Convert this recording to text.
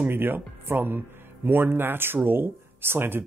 Media from more natural slanted.